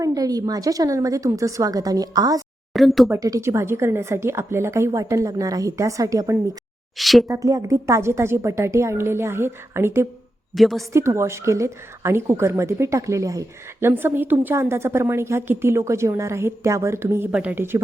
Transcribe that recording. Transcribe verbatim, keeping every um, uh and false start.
मंडळी, माझ्या चॅनलमध्ये तुमचं स्वागत. आणि आज परंतु बटाट्याची भाजी करण्यासाठी आपल्याला काही वाटण लागणार आहे. त्यासाठी आपण मिक्स शेतातले अगदी ताजे ताजे बटाटे आणलेले आहेत आणि ते व्यवस्थित वॉश केलेत आणि कुकरमध्ये मी टाकलेले आहे. लमसम हे तुमच्या अंदाजाप्रमाणे घ्या, किती लोक जेवणार आहेत त्यावर तुम्ही ही बटाट्याची.